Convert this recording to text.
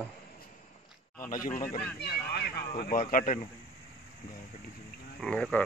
ہاں، شروع نہ کریں۔ اوہ کٹ ایہنوں۔ گال کڈھی۔ میں کر۔